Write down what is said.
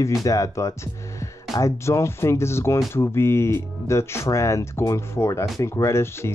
You that, but I don't think this is going to be the trend going forward. I think Reddish,